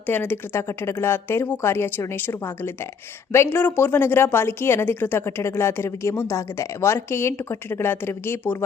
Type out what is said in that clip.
ಅನಧಿಕೃತ ಕಟ್ಟಡಗಳ ತೆರವು ಕಾರ್ಯಾಚರಣೆ ಶುರುವಾಗಲಿದೆ. ಬೆಂಗಳೂರು ಪೂರ್ವ ನಗರ ಪಾಲಿಕೆ ಅನಧಿಕೃತ ಕಟ್ಟಡಗಳ ತೆರವಿಗೆ ಮುಂದಾಗಿದೆ. ವಾರಕ್ಕೆ 8 ಕಟ್ಟಡಗಳ ತೆರವಿಗೆ ಪೂರ್ವ.